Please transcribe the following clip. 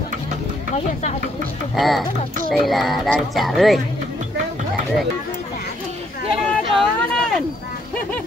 Và hiện tại thì đây là đang chả rươi. Chả rươi.